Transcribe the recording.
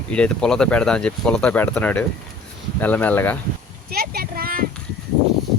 వీడైతే పుల్లతో పెడదామని చెప్పి పుల్లతో పెడుతున్నాడు మెల్లమెల్లగా. చేస్తాడ్రా.